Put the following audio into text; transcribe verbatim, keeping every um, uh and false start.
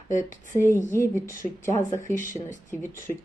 То це і є відчуття захищеності, відчуття.